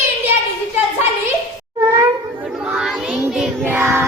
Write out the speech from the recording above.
India digital झाली. Good morning, Divya.